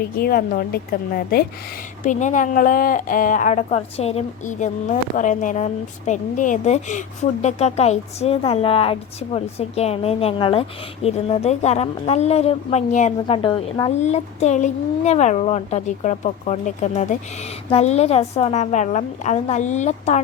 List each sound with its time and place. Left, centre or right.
0.2 s a woman's voice: left